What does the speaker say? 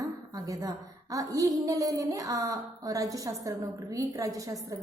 ಆಗ್ಯದ. ಈ ಹಿನ್ನೆಲೆಯಲ್ಲೇ ಆ ರಾಜ್ಯಶಾಸ್ತ್ರಜ್ಞ, ಗ್ರೀಕ್ ರಾಜ್ಯಶಾಸ್ತ್ರಜ್ಞ.